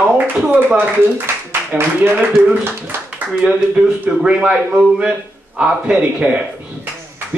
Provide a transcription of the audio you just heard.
Own tour buses, and we introduced the Greenlight Movement, our pedicabs.